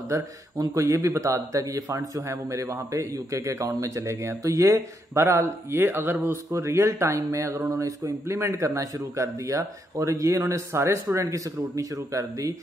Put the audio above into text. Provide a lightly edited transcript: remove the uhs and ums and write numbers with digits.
उनको ये भी बता देता है कि ये फंड्स जो हैं वो मेरे वहाँ पे यूके के अकाउंट में चले गए हैं। तो ये बहरहाल ये अगर वो उसको रियल टाइम में अगर उन्होंने इसको इम्प्लीमेंट करना शुरू कर दिया और ये इन्होंने सारे स्टूडेंट की स्क्रूटनी शुरू कर दी।